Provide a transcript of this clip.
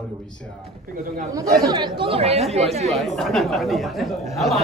流一下。邊個中間？我們工作人員可以。